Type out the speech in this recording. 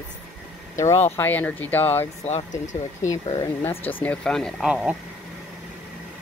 They're all high energy dogs locked into a camper, and that's just no fun at all.